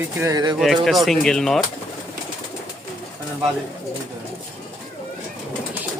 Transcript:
একটা সিঙ্গেল নর।